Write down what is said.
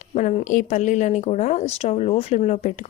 మనం ఈ పల్లీలని కూడా స్టవ్లో ఫ్లేమ్లో పెట్టుకుని.